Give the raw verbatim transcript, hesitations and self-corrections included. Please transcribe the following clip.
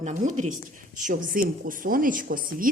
Мудрість, що взимку сонечко світить.